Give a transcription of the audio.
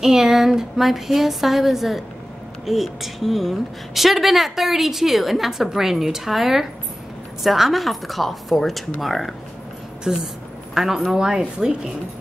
And my PSI was at 18. Should have been at 32, and that's a brand new tire. So I'm gonna have to call Ford tomorrow because I don't know why it's leaking.